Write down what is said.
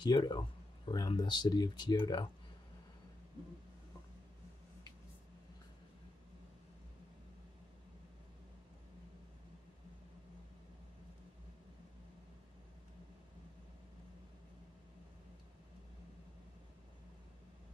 Kyoto, around the city of Kyoto.